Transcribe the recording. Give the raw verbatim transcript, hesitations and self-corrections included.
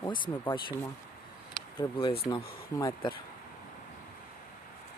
Ось ми бачимо приблизно метр.